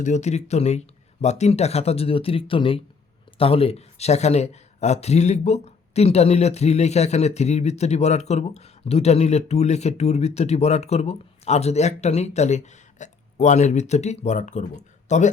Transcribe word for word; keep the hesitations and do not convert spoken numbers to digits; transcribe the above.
যদি অতিরিক্ত নেই বা তিনটা খাতা যদি অতিরিক্ত নেই, তাহলে সেখানে থ্রি লিখব। তিনটা নিলে থ্রি লিখে এখানে থ্রির বৃত্তটি ভরাট করব, দুইটা নিলে টু লিখে টুর বৃত্তটি ভরাট করব, আর যদি একটা নিই তাহলে ওয়ানের বৃত্তটি ভরাট করব। তবে।